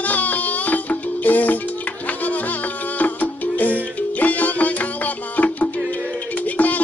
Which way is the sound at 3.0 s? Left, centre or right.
Left.